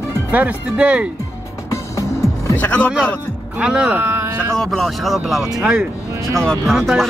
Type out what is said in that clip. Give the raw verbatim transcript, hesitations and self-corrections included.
First day. Shaqada waa bilaabatay. Maxaa leedahay? Shaqada waa bilaabatay, shaqada waa bilaabatay. Haye. Shaqada waa bilaabatay.